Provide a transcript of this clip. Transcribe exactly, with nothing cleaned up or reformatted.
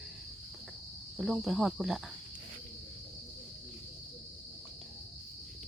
ก็ลงไปฮอดพุ่นละ